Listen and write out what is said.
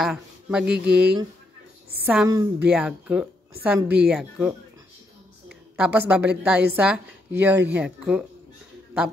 Magiging sambyaku, sambyaku. Tapos babalik tayo sa yonhyaku.